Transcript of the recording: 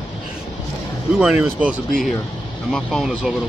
We weren't even supposed to be here. And my phone is over the